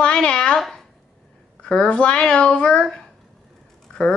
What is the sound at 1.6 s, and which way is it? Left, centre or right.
A woman's voice, left.